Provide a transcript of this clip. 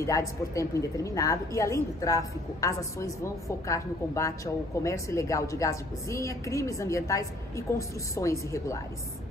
Por tempo indeterminado e, além do tráfico, as ações vão focar no combate ao comércio ilegal de gás de cozinha, crimes ambientais e construções irregulares.